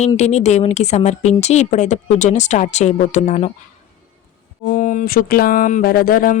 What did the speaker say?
ఇంటిని దేవునికి సమర్పించి ఇప్పుడైతే పూజను స్టార్ట్ చేయబోతున్నాను. ఓం శుక్లాం వరదరం.